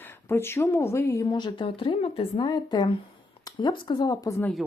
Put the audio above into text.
Причому ви її можете отримати, знаєте, я б сказала, по знайомству.